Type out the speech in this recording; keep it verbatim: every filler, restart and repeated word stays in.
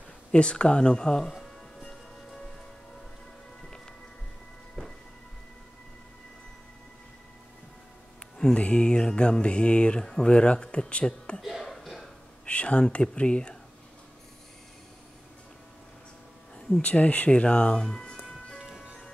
इसका अनुभव। धीर गंभीर विरक्त चित्त शांति प्रिय। जय श्री राम।